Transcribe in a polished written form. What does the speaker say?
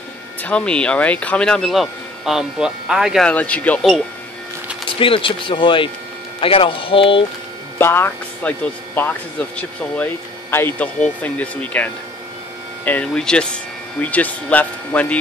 Tell me, alright? Comment down below. But I gotta let you go. Oh, speaking of Chips Ahoy, I got a whole box, like those boxes of Chips Ahoy. I ate the whole thing this weekend. And we just left Wendy.